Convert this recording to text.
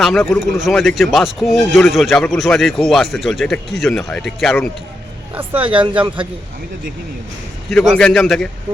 আমরা কোনো কোনো সময় দেখছি বাস খুব জোরে চলছে, আবার কোনো সময় দেখি খুব আস্তে চলছে। এটা কী জন্য হয়? এটা কারণ কি? রাস্তায় গ্যাঞ্জাম থাকে। কীরকম গ্যাঞ্জাম থাকে?